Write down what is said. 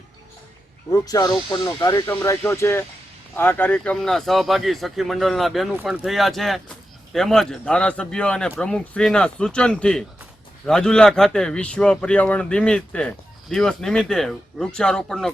વૃક્ષારોપણનો કાર્યક્રમ રાખ્યો છે. આ કાર્યક્રમના સહભાગી સખી મંડળના બહેનો પણ થયા છે. તેમજ ધારાસભ્ય અને પ્રમુખશ્રીના સૂચનથી રાજુલા ખાતે વિશ્વ પર્યાવરણ દિવસ નિમિત્તે વૃક્ષારોપણનો.